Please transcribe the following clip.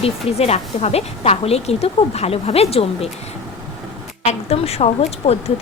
Deep ফ্রিজে রাখতে হবে, তাহলেই কিন্তু খুব ভালোভাবে জমবে। একদম সহজ পদ্ধতি।